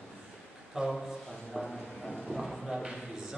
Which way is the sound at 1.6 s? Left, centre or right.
Centre.